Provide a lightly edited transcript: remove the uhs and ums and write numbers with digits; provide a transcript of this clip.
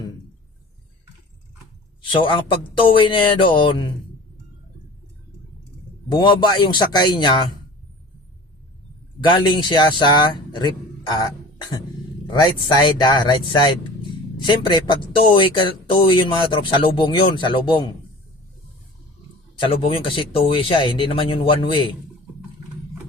So ang pag-two-way niya doon, bumaba yung sakay niya, galing siya sa right side, right side. Siyempre, pag two-way yun mga trop, sa lubong yun, sa lubong. Sa lubong yun kasi two-way siya, eh. Hindi naman yun one way.